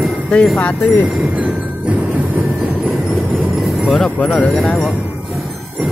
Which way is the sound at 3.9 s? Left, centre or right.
Centre.